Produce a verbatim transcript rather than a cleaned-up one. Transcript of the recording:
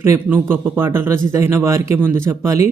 రేపు నువ్వు గొప్ప పాటల రచయిత అయిన వారికే ముందు చెప్పాలి.